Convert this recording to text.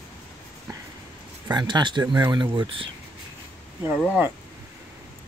Fantastic meal in the woods. Yeah, right.